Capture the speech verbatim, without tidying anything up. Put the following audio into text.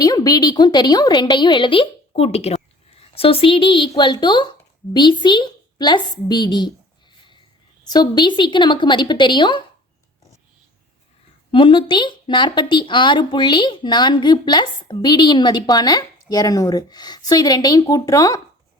பிடிக்கும் தெரியும். ரெண்டையும் எழுதி கூட்டிக்கிறோம். So C D equal to B C plus B D. So பிசிக்கு நமக்கு மதிப்பு தெரியும், முந்நூற்றி நாற்பத்தி ஆறு புள்ளி நான்கு ப்ளஸ் பிடியின் மதிப்பான இரநூறு. ஸோ இது ரெண்டையும் கூட்டுறோம்.